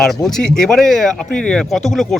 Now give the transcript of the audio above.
আর বলছি এবারে আপনি কতগুলো?